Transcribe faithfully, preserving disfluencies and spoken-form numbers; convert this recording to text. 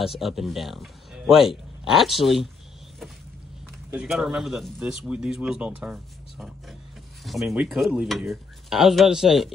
Up and down. Yeah. Wait, actually, Because you gotta remember that this these wheels don't turn. So, I mean, we could leave it here. I was about to say,